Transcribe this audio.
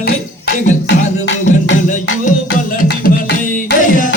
எங்கள் ஆறுமுகன் மலையோ பழனி மலை.